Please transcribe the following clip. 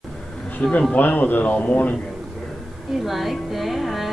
She's been playing with it all morning. You like that?